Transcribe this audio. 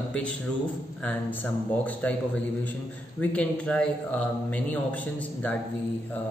Pitched roof and some box type of elevation. We can try many options that we